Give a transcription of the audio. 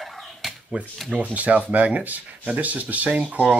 with north and south magnets. Now this is the same coil.